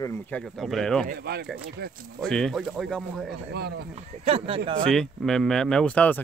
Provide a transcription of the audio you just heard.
El muchacho también. Obrero. Sí. Oigamos esa. Sí, me ha gustado esa.